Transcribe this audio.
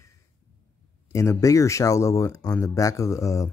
And a bigger Xiao logo on the back of